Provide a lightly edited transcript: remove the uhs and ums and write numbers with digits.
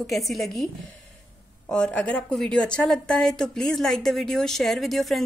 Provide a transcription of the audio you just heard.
कैसी लगी। और अगर आपको वीडियो अच्छा लगता है तो please like the video, share with your friends.